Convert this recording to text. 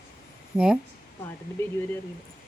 ഏ? പാട്ടിന്റെ പേര് വരെ അറിയില്ല.